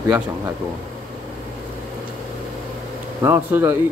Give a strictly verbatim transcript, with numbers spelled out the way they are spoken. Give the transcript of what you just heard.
不要想太多。然后吃了一。